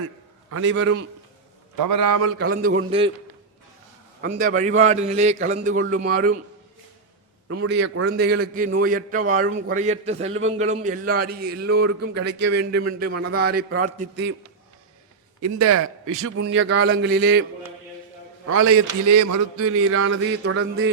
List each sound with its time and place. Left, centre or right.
0.5 s a man's voice: right
1.8 s speech: right
2.4 s a man's voice: right
4.2 s a man's voice: centre
7.4 s a man's voice: right
15.4 s a man's voice: right
18.4 s speech: right